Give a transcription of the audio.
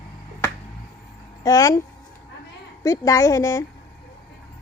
แอน ปิดไดให้แน่